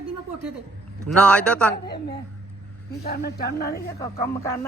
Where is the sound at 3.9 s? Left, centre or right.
Centre.